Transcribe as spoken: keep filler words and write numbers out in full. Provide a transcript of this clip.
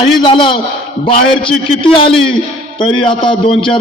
काही झालं, बाहेरची किती आली तरी आता दोन चार.